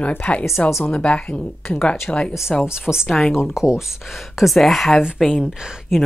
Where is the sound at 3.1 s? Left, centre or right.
Centre.